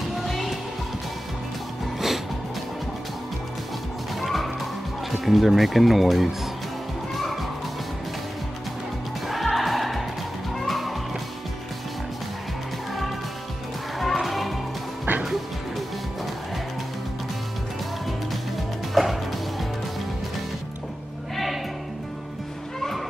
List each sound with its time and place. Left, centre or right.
0.2 s music: centre
4.2 s music: centre
5.2 s speech: centre
9.3 s music: centre
10.5 s music: centre
13.9 s music: centre
15.1 s music: right
19.0 s music: centre